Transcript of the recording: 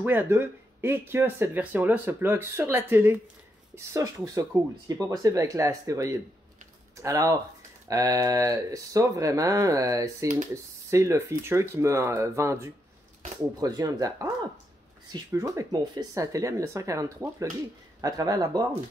Jouer à deux et que cette version-là se plug sur la télé. Ça, je trouve ça cool, ce qui n'est pas possible avec la Astéroïde. Alors, ça vraiment, c'est le feature qui m'a vendu au produit en me disant « Ah, si je peux jouer avec mon fils à la télé à 1943 plugué à travers la borne.